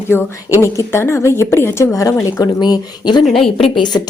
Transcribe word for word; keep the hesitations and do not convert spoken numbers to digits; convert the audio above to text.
ஐயோ, இன்னைக்கு தனாவை எப்படியாச்சும் வரவழைக்கணுமே, இவனா இப்படி பேசிட்டு.